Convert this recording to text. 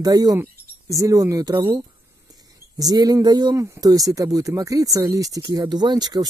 Даем зеленую траву, зелень даем, то есть это будет и мокрица, листики одуванчиков.